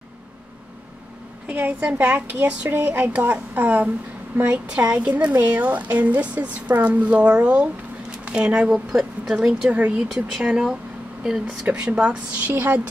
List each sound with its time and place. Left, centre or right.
1.5 s a woman's voice: centre